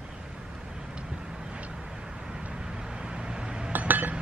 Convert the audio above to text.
(no speech)